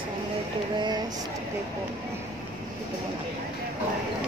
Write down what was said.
Somewhere to rest. Okay po. Dito muna.